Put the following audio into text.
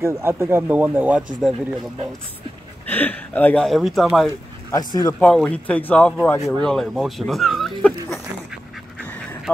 I think I'm the one that watches that video the most. Like every time I see the part where he takes off, bro, I get real like emotional.